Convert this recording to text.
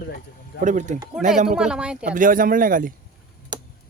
कुठे भेटते? नाही जांभूळ. तुम्हाला माहिती आहे. आपली देवा जांभूळ नाही का आली?